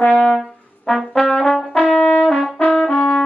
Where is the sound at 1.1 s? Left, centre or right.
Centre.